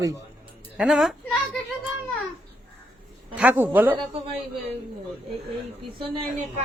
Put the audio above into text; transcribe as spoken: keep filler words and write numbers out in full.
হ্যাঁ না মা? না, কেটে দাও না। থাকুক বলো। এরকম এই এই- এই পিছনে এনে।